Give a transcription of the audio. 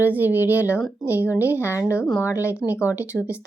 ఈరోజు ఈ వీడియోలో ఇదిగోండి హ్యాండ్ మోడల్ అయితే మీకు ఒకటి చూపిస్తాను.